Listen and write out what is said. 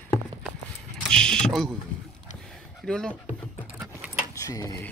어이구, 이리 올라. 그렇지.